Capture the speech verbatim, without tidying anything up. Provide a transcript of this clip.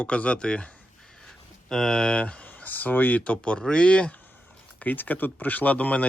Показати е, свої топори. Кицька тут прийшла до мене.